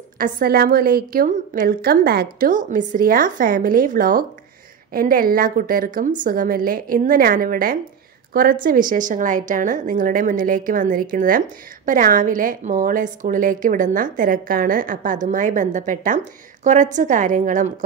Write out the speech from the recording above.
അസ്സലാമു അലൈക്കും. Welcome back to Misriya family vlog. എന്റെ എല്ലാ കൂട്ടുകാർക്കും സുഖമല്ലേ? ഇന്ന് ഞാനിവിടെ കുറച്ച് വിശേഷങ്ങളായിട്ടാണ് നിങ്ങളുടെ മുന്നിലേക്ക് വന്നിരിക്കുന്നത്. അപ്പോൾ രാവിലെ മോളെ സ്കൂളിലേക്ക് വിടുന്ന തിരക്കാണ്. അപ്പോൾ അതുമായി ബന്ധപ്പെട്ട കുറച്ച് കാര്യങ്ങളും.